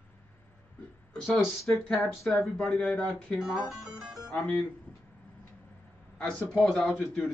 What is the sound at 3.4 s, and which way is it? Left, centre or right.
Speech, centre.